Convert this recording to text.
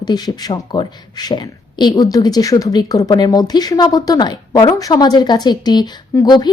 শিবশঙ্কর সেন। এই উদ্যোগে যে শুধু বৃক্ষরোপণের মধ্যে সীমাবদ্ধ নয়, বরং সমাজের কাছে একটি গভীর